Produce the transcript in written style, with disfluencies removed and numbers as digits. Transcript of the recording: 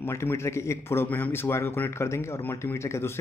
multimeter के एक probe में हम इस वायर को कनेक्ट कर देंगे और मल्टीमीटर के दूसरे